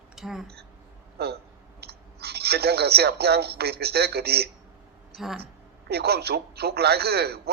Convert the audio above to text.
ค่ะ เออ เฮ็ดหยังก็แซ่บ ย่างไปไสก็ดี ค่ะ มีความสุข สุขหลายคือ